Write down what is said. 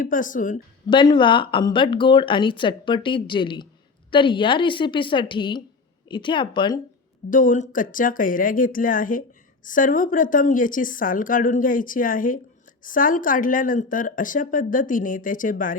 पासून बनवा आंबट गोड आणि चटपटीत जेली. तर या रेसिपीसाठी इथे आपण 2 कच्च्या कैऱ्या घेतल्या आहे. सर्वप्रथम याची साल काढून घ्यायची आहे. साल काढल्यानंतर अशा पद्धतीने त्याचे बारीक.